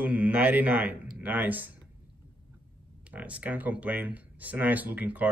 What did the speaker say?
99. Nice. Nice, can't complain. It's a nice looking card.